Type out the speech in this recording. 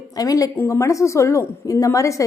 ஐ mean like உங்கள் மனசு சொல்லும் இந்த மாதிரி.